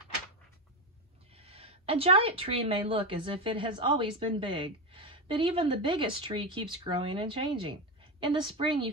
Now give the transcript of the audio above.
A giant tree may look as if it has always been big, but even the biggest tree keeps growing and changing. In the spring, you